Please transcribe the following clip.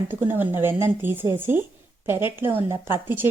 అంటుకుని ఉన్న వెన్నను తీసేసి పెరట్లో ఉన్న పత్తి చెట్టు.